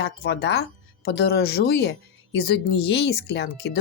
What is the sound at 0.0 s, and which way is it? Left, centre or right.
Speech, left.